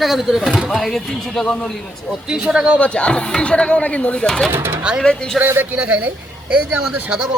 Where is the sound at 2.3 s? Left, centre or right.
Centre.